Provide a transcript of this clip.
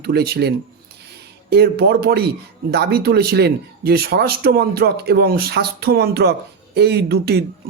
তুলেছিলেন। এর পরপরই দাবি তুলেছিলেন যে স্বরাষ্ট্র মন্ত্রক এবং স্বাস্থ্য মন্ত্রক এই দুটি